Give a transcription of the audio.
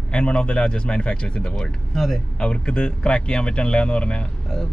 And one of the largest manufacturers in the world. അതെ. അവർക്കിത് crack ചെയ്യാൻ പറ്റണില്ല എന്ന് പറഞ്ഞാൽ. അത്.